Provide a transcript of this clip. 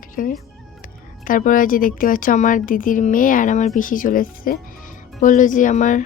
তারপরে যে দেখতে পাচ্ছ আমার দিদির মেয়ে আর আমার পিসি চলে এসেছে। বললো যে আমার।